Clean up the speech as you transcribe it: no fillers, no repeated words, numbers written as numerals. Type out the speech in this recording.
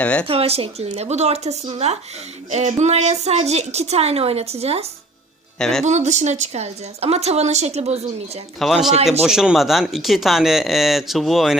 Evet. Tava şeklinde. Bu da ortasında. Bunlardan sadece iki tane oynatacağız. Evet. Bunu dışına çıkaracağız. Ama tavanın şekli bozulmayacak. Tavanın şekli aynı şey. boşulmadan iki tane çubuğu.